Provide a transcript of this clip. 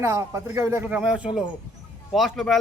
పత్రికా విలేకరుల సమావేశంలో పోస్టల్.